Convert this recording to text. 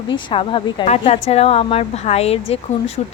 স্বাভাবিক। আর তাছাড়াও আমার ভাইয়ের যে খুনসুটি।